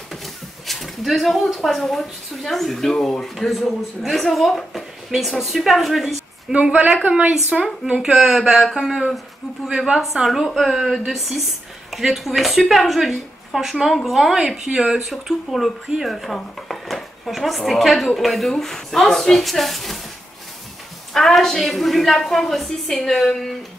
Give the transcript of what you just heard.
2 € ou 3 €, tu te souviens du prix? C'est 2 euros, je crois. 2 euros ceux-là. 2 €. Mais ils sont super jolis. Donc voilà comment ils sont. Donc comme vous pouvez voir, c'est un lot de 6. Je l'ai trouvé super joli. Franchement grand et puis surtout pour le prix. Enfin, franchement c'était cadeau. Ouais, de ouf. C'est quoi, Ensuite, ah, j'ai voulu me la prendre aussi. C'est une.